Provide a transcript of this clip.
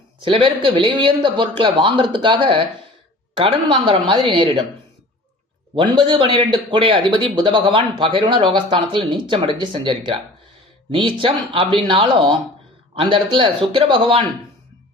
சில பேருக்கு விலை உயர்ந்த பொருட்களை வாங்குறதுக்காக கடன் வாங்குற மாதிரி நேரிடும். 9, 12 கூடிய அதிபதி புத பகவான் பகைருண ரோகஸ்தானத்தில் நீச்சம் அடைஞ்சு சஞ்சரிக்கிறார். நீச்சம் அப்படின்னாலும் அந்த இடத்துல சுக்கிர பகவான்